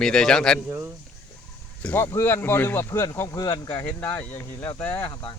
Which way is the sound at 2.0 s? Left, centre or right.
Left.